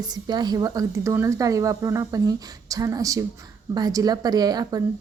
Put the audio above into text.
Recipe आहे व अगदी दोनच डाळी वापरून आपण ही छान अशी भाजीला पर्याय आपण.